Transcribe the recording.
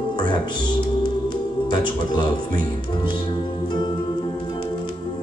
Perhaps that's what love means.